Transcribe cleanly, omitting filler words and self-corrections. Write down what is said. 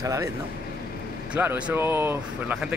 A la vez, ¿no? Claro, eso, pues la gente